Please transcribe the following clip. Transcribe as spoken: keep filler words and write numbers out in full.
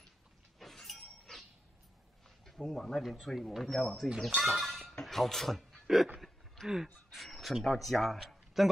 风往那边吹，我应该往这边扫，好蠢，蠢到家。